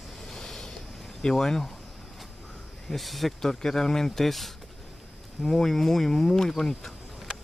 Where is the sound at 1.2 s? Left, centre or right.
Centre.